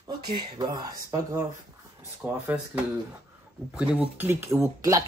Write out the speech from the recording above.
Ok, bah c'est pas grave. Ce qu'on va faire, c'est que vous prenez vos clics et vos claques.